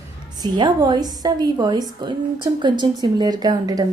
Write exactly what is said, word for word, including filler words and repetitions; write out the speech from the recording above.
సియా voice, సవి voice కొంచెం కొంచెం సిమిలర్గా ఉండడం.